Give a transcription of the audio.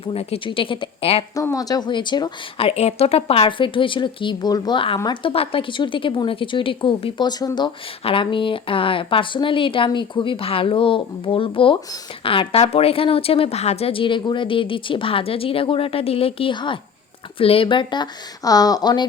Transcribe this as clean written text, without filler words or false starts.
ভুনা খিচুড়িটা খেতে এত মজা হয়েছিল আর এতটা পারফেক্ট হয়েছিল কি বলবো। আমার তো পাতলা খিচুড়ি থেকে ভুনা খিচুড়িটি খুবই পছন্দ, আর আমি পার্সোনালি এটা আমি খুবই ভালো বলবো। আর তারপর এখানে হচ্ছে আমি ভাজা জিরে গুঁড়া দিয়ে দিচ্ছি। ভাজা জিরা গুঁড়াটা দিলে কি হয়, ফ্লেভারটা অনেক।